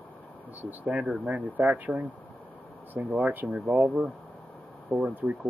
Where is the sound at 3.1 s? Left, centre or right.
Right.